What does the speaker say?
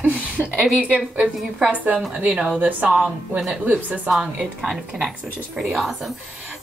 If you press them, you know, the song, when it loops the song, it kind of connects, which is pretty awesome.